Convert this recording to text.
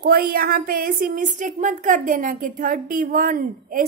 कोई यहाँ पे ऐसी मिस्टेक मत कर देना कि 31।